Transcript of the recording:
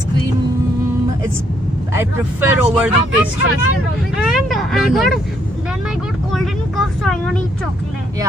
Cream, I prefer over the pastry. And then I got cold and cough, so I'm going to eat chocolate. Yeah.